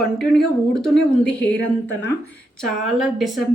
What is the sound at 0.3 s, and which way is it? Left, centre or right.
Speech, centre.